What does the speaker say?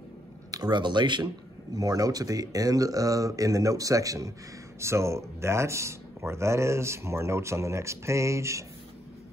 Revelation, more notes at the end of in the note section. So that's where that is. More notes on the next page.